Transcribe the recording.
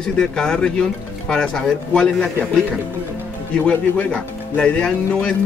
De cada región para saber cuál es la que aplican. Y vuelve y juega. La idea no es